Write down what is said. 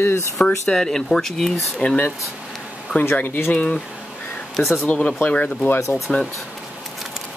Is first ed in Portuguese and Mint. Queen Dragun Djinn. This has a little bit of playware, the Blue Eyes Ultimate.